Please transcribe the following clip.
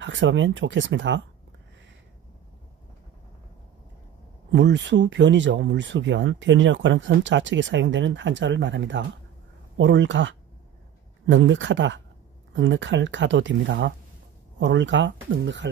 학습하면 좋겠습니다. 물수변이죠. 물수변. 변이라고 하는 것은 좌측에 사용되는 한자를 말합니다. 오를가, 넉넉하다, 넉넉할 가도 됩니다. 오를가, 넉넉할.